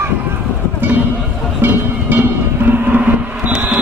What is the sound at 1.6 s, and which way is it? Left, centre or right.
Music, right.